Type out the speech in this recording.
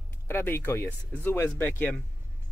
Radyjko jest z USB-kiem.